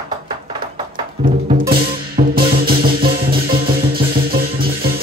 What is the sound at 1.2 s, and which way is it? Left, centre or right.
Music, right.